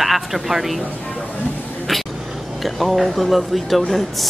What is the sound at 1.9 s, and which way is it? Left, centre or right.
A man's voice, centre.